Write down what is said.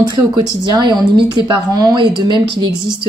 Montrer au quotidien et on imite les parents, et de même qu'il existe